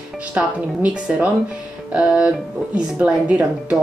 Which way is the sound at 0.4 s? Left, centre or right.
Centre.